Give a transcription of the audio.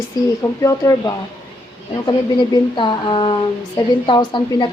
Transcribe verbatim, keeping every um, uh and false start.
C, computer ba? Ano kami binibenta? Um, seven thousand pinaka.